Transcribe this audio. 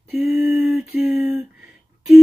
Do, do, do.